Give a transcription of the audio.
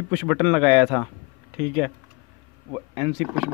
Push button लगाया था, ठीक है, वो NC push.